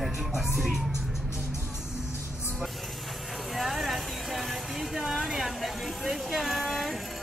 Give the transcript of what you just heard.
Ya, roti john, roti john yang daging special.